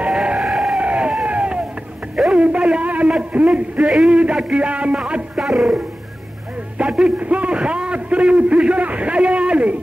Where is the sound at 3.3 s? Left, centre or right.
Centre.